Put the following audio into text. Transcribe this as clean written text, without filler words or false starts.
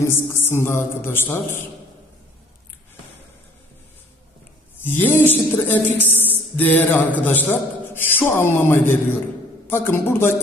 Kısımda arkadaşlar, y eşittir fx değeri arkadaşlar şu anlama geliyor. Bakın burada.